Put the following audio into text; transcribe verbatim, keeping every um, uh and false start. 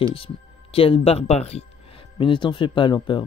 Quelle barbarie! Mais ne t'en fais pas, l'empereur.